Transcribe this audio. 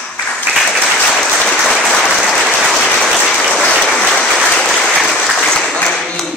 다음은.